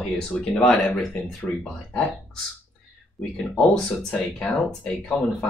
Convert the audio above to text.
Here, so we can divide everything through by x. We can also take out a common